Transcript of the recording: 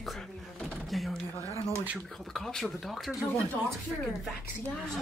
Yeah, I don't know, like, should we call the cops or the doctors or what? The doctor. Vaccine. Yeah.